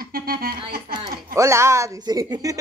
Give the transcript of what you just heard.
Ahí está Alex. Hola, dice.